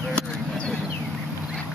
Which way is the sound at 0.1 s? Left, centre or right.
Centre.